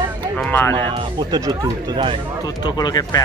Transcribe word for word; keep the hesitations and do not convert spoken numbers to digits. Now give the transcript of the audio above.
Non male. Insomma, butta giù tutto, dai. Tutto quello che penso.